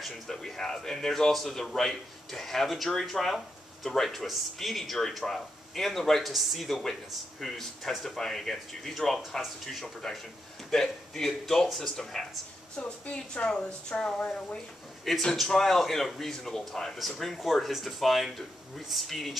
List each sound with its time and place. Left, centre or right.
0.3 s a man's voice: centre
12.8 s a woman's voice: left
15.3 s a man's voice: centre
17.6 s a man's voice: centre